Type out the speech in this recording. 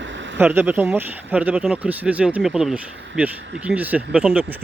Perde beton var. Perde betona kristalize yalıtım yapılabilir. Bir. İkincisi beton dökmüş.